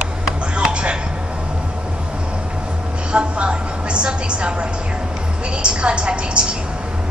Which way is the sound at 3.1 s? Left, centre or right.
Right.